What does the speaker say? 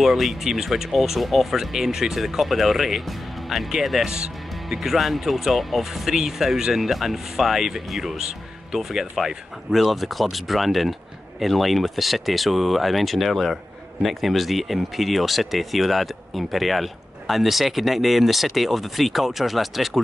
Lower league teams, which also offers entry to the Copa del Rey, and get this, the grand total of 3,005 euros. Don't forget the five. Really love the club's branding in line with the city. So I mentioned earlier, nickname is the Imperial City, Ciudad Imperial. And the second nickname, the city of the three cultures, Las Tres.